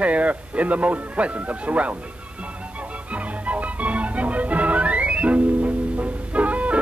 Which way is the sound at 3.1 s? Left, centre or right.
Right.